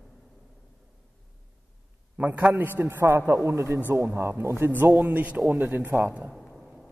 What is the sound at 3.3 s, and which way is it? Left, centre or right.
A woman's voice, right.